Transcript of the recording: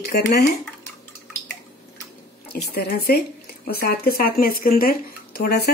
करना है इस तरह से। और साथ के साथ मैं इसके अंदर थोड़ा सा